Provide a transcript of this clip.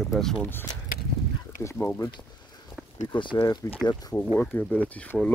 The best ones at this moment, because they have been kept for working abilities for a